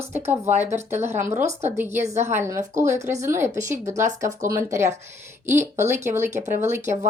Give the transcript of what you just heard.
Viber, Telegram. Розклади є загальними. В кого як резонує, пишіть, будь ласка, в коментарях. І велике-велике превелике.